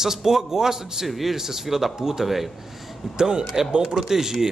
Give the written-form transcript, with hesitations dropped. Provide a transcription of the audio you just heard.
Essas porra gostam de cerveja, essas filhas da puta, velho. Então é bom proteger.